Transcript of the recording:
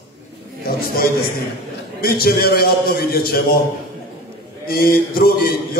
Kako stojite s tim? Biće vjerojatno, vidjet ćemo. I drugi.